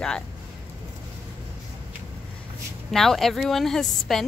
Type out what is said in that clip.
Got. Now everyone has spent.